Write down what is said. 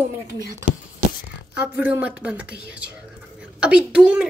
2 minute में आता हूँ, आप वीडियो मत बंद करिए अभी 2 मिनट।